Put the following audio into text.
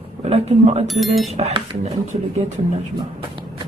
ولكن ما أدري ليش أحس إن أنتوا لقيتوا النجمة.